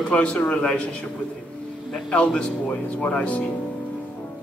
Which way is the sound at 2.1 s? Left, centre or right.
Centre.